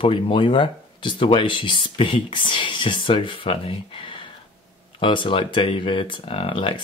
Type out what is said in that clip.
Probably Moira. Just the way she speaks, she's just so funny. I also like David, Lex.